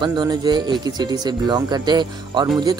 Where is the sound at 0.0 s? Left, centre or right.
Centre.